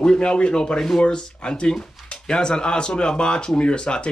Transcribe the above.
Wait, mi a wait now for the doors and thing. You understand? Also, mi have bathroom here, so I take